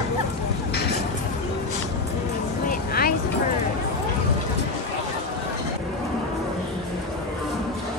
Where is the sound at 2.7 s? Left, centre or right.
Left.